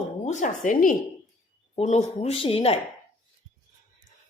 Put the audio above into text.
হুশ আছে নি? কোনো হুশই নাই।